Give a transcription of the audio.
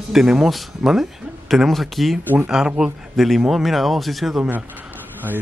Tenemos, ¿mande? Tenemos aquí un árbol de limón. Mira, oh, sí es cierto, mira. Ahí.